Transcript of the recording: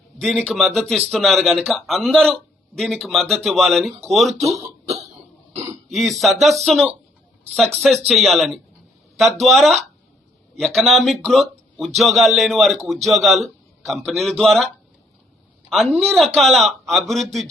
దీనికి మద్దతు ఇస్తున్నారు గనక అందరూ దీనికి మద్దతు ఇవ్వాలని కోరుతూ, ఈ సదస్సును సక్సెస్ చేయాలని, తద్వారా ఎకనామిక్ గ్రోత్, ఉద్యోగాలు లేని వారికి ఉద్యోగాలు కంపెనీల ద్వారా, అన్ని రకాల అభివృద్ధి.